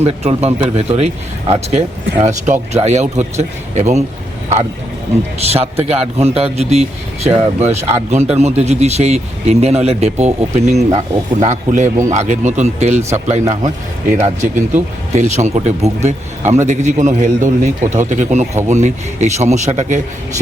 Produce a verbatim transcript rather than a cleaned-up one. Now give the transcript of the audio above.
Petrol পাম্পের ভেতরেই আজকে stock dry out হচ্ছে এবং আর সাত থেকে আট ঘন্টা যদি আট ঘন্টার মধ্যে যদি সেই ইন্ডিয়ান অয়েলের ডেপো ওপেনিং না না খুলে এবং আগের মতন তেল সাপ্লাই না হয়, এই রাজ্যে কিন্তু তেল সংকটে ভুগবে। আমরা দেখেছি কোনো হেলদোল নেই, কোথাও থেকে কোনো খবর নেই। এই সমস্যাটাকে।